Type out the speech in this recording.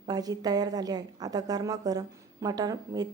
भाजी तयार झाली आहे. आता गरमागरम मटार मेथी.